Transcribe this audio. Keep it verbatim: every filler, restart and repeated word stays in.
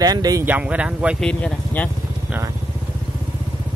Để anh đi vòng cái đã, anh quay phim cái đã nha. Rồi.